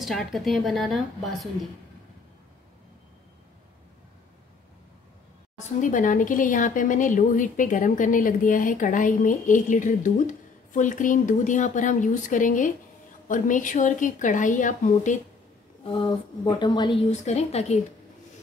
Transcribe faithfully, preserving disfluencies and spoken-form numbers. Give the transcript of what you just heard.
Start करते हैं बनाना बासुंदी। बासुंदी बनाने के लिए यहाँ पे मैंने लो हीट पे गरम करने लग दिया है कढ़ाई में एक लीटर दूध, फुल क्रीम दूध यहाँ पर हम यूज़ करेंगे। और मेक श्योर कि कढ़ाई आप मोटे बॉटम वाली यूज़ करें ताकि।